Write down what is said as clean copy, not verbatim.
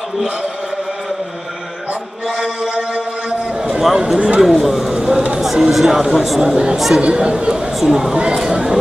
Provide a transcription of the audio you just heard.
Waaw, dañuy ñëw si ziar suñu sëriñ, suñu maam.